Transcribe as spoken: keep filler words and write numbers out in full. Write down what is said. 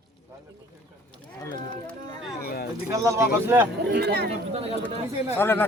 సర్లే.